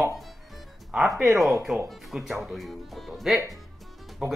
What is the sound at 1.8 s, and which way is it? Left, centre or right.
Speech, centre.